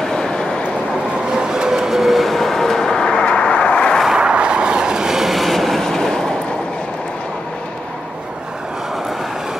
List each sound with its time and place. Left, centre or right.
0.0 s a sound: centre
1.3 s train: centre; by 4.0 s left
4.1 s vehicle: right; by 6.3 s centre